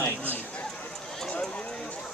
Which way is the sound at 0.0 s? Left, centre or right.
Left.